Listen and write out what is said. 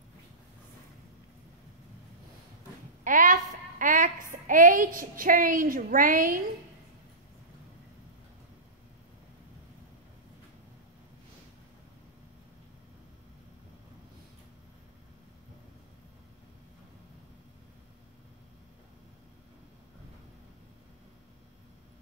F, X, H, change rein.